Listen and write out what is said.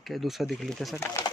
क्या दूसरा देख लेते हैं सर।